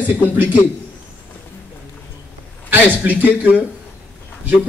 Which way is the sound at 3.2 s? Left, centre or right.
Right.